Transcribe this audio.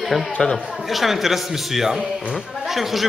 כן, בסדר. יש להם אינטרס מסוים, שהם חושבים.